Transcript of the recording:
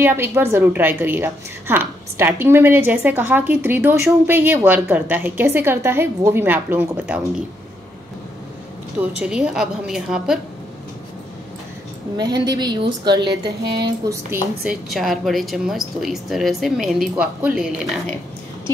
आप एक बार ज़रूर ट्राई करिएगा। हाँ, स्टार्टिंग में मैंने जैसे कहा कि त्रिदोषों पे ये वर्क करता है, कैसे करता है वो भी मैं आप लोगों को बताऊंगी। तो चलिए अब हम यहाँ पर मेहंदी भी यूज़ कर लेते हैं, कुछ 3 से 4 बड़े चम्मच। तो इस तरह से मेहंदी को आपको ले लेना है।